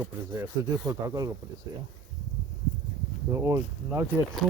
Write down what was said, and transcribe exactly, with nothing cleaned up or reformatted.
버렸어요. 스티로폼 다 깔아 버렸어요. 오늘 날씨가 추.